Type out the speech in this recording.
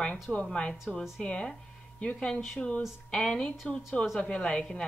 Drawing two of my toes here. You can choose any two toes of your liking.